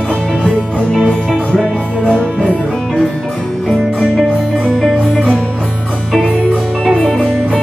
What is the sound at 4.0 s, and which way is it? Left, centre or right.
Music, right.